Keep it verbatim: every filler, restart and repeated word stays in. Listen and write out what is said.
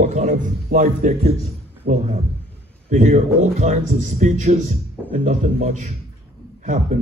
What kind of life their kids will have. They hear all kinds of speeches and nothing much happens.